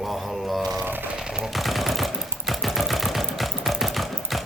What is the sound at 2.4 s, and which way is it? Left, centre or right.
Sewing machine, centre.